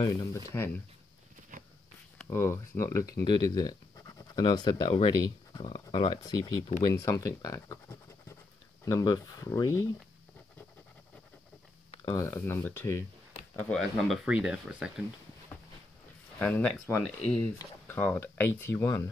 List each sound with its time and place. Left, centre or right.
0.0 s speech: centre
1.5 s a sound: right
2.1 s speech: centre
12.0 s speech: centre
16.3 s speech: centre